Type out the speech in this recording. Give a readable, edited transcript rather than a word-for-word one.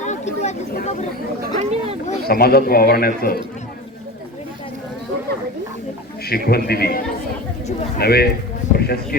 समाजात वावरण्याचं शिकवण दिली. नव्हे, प्रशासकीय.